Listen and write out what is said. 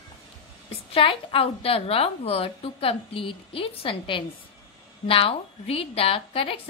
Strike out the wrong word to complete each sentence. Now read the correct